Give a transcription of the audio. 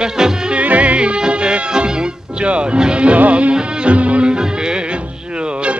Estás triste, muchacha, vamos, porque lloras.